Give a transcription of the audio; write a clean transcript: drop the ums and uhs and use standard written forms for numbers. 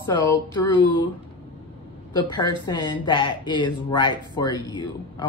So through the person that is right for you.